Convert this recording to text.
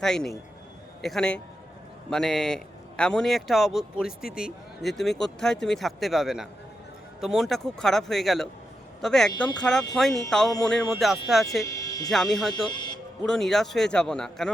নেই এখানে, মানে এমনই একটা পরিস্থিতি যে তুমি কোথায় তুমি থাকতে পারবে না। তো মনটা খুব খারাপ হয়ে গেল। তবে একদম খারাপ হয়নি, তাও মনের মধ্যে আস্থা আছে যে আমি হয়তো পুরো নিরাশ হয়ে যাব না, কেন।